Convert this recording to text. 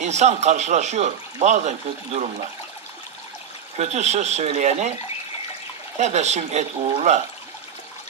İnsan karşılaşıyor bazen kötü durumla. Kötü söz söyleyeni tebessüm et uğurla.